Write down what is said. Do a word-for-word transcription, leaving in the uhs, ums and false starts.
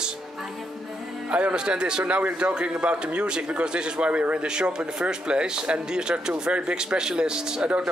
I understand this. So now we're talking about the music because this is why we are in the shop in the first place. And these are two very big specialists. I don't know.